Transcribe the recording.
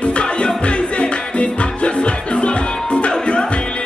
Fire blazing, and it hot just like the sun.